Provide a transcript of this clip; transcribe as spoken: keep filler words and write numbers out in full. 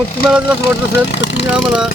मग तुम्हाला जर असं वाटत असेल तर तुम्ही आम्हाला.